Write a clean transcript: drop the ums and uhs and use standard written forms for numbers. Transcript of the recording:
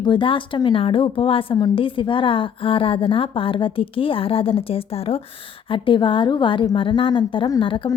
బుధాష్టమి నాడు ఉపవాసం ఉండి శివ ఆరాధన, పార్వతికి ఆరాధన చేస్తారో అట్టి వారు వారి మరణానంతరం నరకం.